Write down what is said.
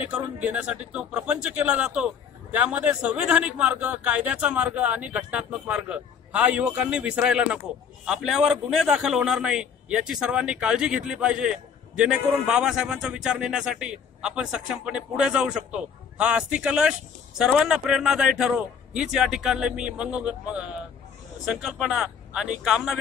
करून घेण्यासाठी तो प्रपंच केला जातो. त्यामध्ये संवैधानिक मार्ग, कायद्याचा मार्ग आणि घटनात्मक मार्ग हा युवकांनी विसरायला नको. आपल्यावर गुन्हे दाखल होणार नाही याची सर्वांनी काळजी घेतली पाहिजे, जेणेकरून बाबासाहेबांचा विचार नेण्यासाठी आपण सक्षमपणे पुढे जाऊ शकतो. हा अस्थिकलश सर्वांना प्रेरणादायी ठरो हीच या ठिकाणी मी संकल्पना आणि कामना.